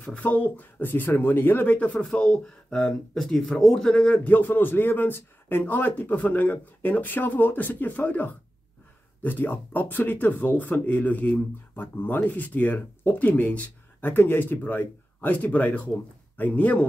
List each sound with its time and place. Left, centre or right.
0.0 s speech: left
2.0 s speech: centre